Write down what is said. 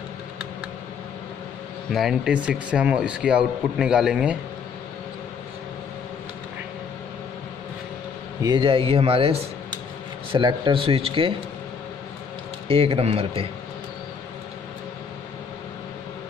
96 से हम इसकी आउटपुट निकालेंगे। ये जाएगी हमारे सेलेक्टर स्विच के 1 नंबर पे।